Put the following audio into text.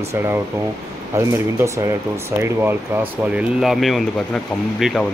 சைடாகட்டும், அதேமாதிரி window சைடாகட்டும், side வால், cross வால் எல்லாமே வந்து பார்த்தீங்கன்னா கம்ப்ளீட்டாக வந்து.